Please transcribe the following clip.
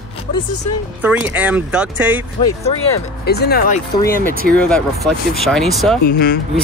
What does this say? 3M duct tape. Wait, 3M. Isn't that like 3M material, that reflective shiny stuff? Mm-hmm. We